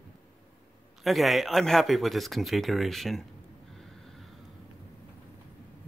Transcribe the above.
Okay, I'm happy with this configuration.